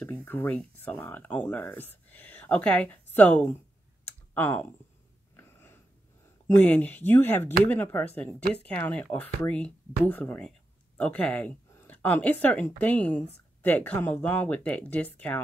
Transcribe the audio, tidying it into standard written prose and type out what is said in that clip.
To be great salon owners. Okay, so when you have given a person discounted or free booth rent, okay, it's certain things that come along with that discount.